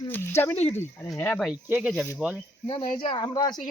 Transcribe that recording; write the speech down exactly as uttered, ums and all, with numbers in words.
যাবি নাকি তুই? আরে হ্যাঁ ভাই, কে কে যাবি বল? না না, এই যে আমরা আছি।